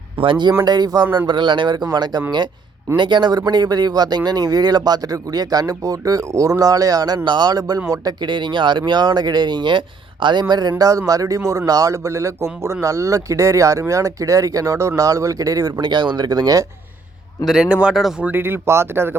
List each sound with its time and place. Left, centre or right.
0.2 s speech: right
0.6 s speech: right
1.0 s speech: right
1.3 s speech: right
2.9 s speech: right
7.3 s speech: right
10.5 s speech: right
15.8 s speech: right
17.4 s a man's voice: centre
18.2 s speech: right